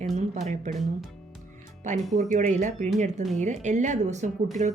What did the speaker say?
എന്നും പറയപ്പെടുന്നു. പനിക്കൂർക്കയുടെ ഇല പിഴിഞ്ഞെടുത്ത നീര് എല്ലാ ദിവസവും കുട്ടികൾക്ക്.